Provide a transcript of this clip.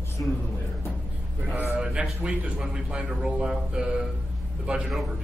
Sooner than later. Next week is when we plan to roll out the budget overview.